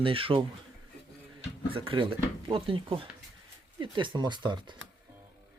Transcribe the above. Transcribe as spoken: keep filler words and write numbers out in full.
Не йшов. Закрили плотненько і тиснемо старт.